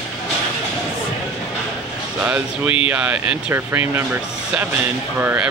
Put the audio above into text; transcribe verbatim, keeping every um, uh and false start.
So as we uh, enter frame number seven for